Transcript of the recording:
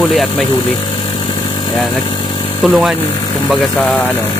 Huli at may huli. Ayan, nagtulungan kumbaga sa ano.